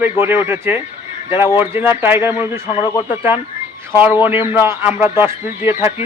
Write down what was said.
গড়ে উঠেছে। যারা অরিজিনাল টাইগার মুরগি সংগ্রহ করতে চান, সর্বনিম্ন আমরা 10 পিস দিয়ে থাকি।